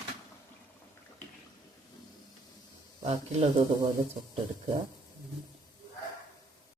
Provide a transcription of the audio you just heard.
ബാക്കിയുള്ളത് ഇതുപോലെ ചുട്ടെടുക്കുക.